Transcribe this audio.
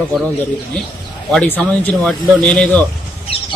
గొడవలు జరుగుతున్నాయి. వాటికి సంబంధించిన వాటిలో నేనేదో